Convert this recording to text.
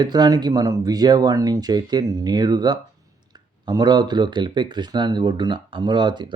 క్షేత్రానికి మనం విజయవాడ నుంచి అయితే నేరుగా అమరావతిలోకి వెళ్ళిపోయి కృష్ణానది ఒడ్డున అమరావతి.